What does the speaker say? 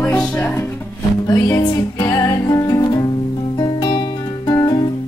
Шаг, но я тебя люблю.